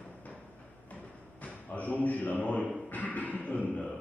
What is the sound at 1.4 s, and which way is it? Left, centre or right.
Speech, left.